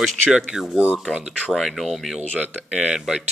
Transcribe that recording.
Always check your work on the trinomials at the end by